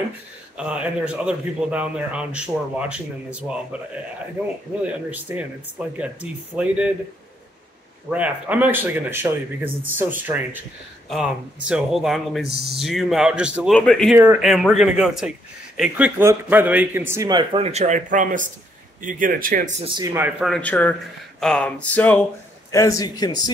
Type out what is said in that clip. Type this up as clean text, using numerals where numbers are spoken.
And there's other people down there on shore watching them as well. But I don't really understand. It's like a deflated raft. I'm actually going to show you because it's so strange. So hold on, let me zoom out just a little bit here, and we're going to go take a quick look. By the way, you can see my furniture. I promised you get a chance to see my furniture. So as you can see,